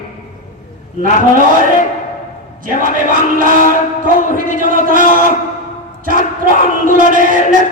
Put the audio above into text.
না হয় যেভাবে বাংলার তৌহিদি জনতা ছাত্র আন্দোলনের।